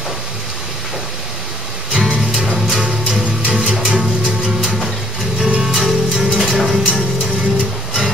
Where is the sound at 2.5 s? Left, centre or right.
Centre.